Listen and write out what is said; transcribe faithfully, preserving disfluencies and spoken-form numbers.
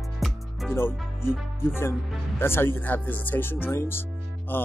You know, you, you can, that's how you can have visitation dreams.